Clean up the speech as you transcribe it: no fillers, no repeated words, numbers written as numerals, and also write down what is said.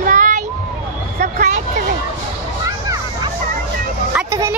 भाई सब खाए अच्छे से, अच्छे से।